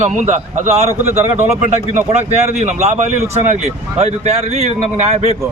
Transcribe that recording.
ನಮ್ಮ ಮುಂದೆ ಅದು 6 ಎಕರೆ ದರ್ಗಾ ಡೆವಲಪ್ಮೆಂಟ್ ಆಗ್ತೀವಿ, ನಾವು ಕೊಡಕ್ಕೆ ತಯಾರಿದೀವಿ. ನಮ್ಮ ಲಾಭ ಆಗಲಿ, ಲುಕ್ಸಾನ್ ಆಗಲಿ, ಇದು ತಯಾರಿದೀವಿ. ಇದಕ್ಕೆ ನಮ್ಗೆ ನ್ಯಾಯ ಬೇಕು.